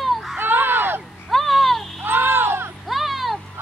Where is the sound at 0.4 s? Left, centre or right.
Right.